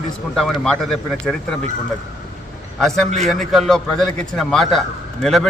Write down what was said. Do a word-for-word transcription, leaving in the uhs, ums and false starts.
తీసుకుంటామని మాట తప్పిన చరిత్ర మీకున్నది. అసెంబ్లీ ఎన్నికల్లో ప్రజలకు ఇచ్చిన మాట నిలబె.